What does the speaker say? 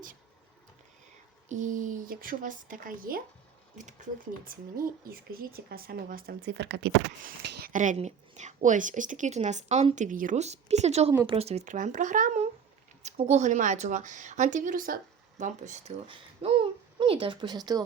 І якщо у вас така є, відкликніться мені і скажіть, яка саме у вас там циферка під Redmi. Ось такий от у нас антивірус. Після цього ми просто відкриваємо програму. У кого немає цього антивіруса, вам пощастило. Ну, мені теж пощастило.